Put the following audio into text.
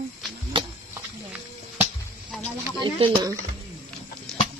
Ito na.